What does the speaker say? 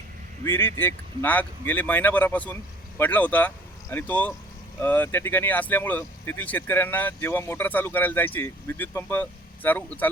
विहिरीत एक नाग गेले महिनाभरापासून पडला होता आणि तो त्या ठिकाणी असल्यामुळं तेथील शेतकऱ्यांना जेव्हा मोटर चालू करायला जायचे, विद्युत पंप चालू चालू.